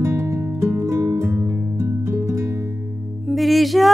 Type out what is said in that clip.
Brilla.